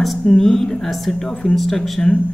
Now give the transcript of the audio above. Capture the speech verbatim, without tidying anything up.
Must need a set of instruction.